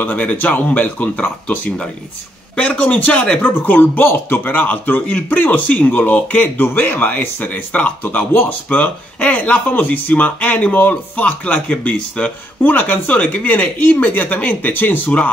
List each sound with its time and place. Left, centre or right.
0.0 s speech: left
2.5 s speech: left